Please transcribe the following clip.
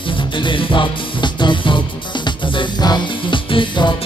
And then pop, pop, pop. I said pop, pop.